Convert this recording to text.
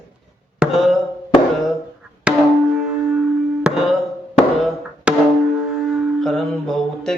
त त ता, त त ता. कारण बहुतेक.